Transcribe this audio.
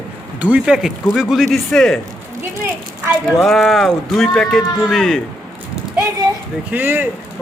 দুই প্যাকেট করে গুলি দিছে। Give me. I don't. Wow, দুই প্যাকেট গুলি। এই যে। দেখি।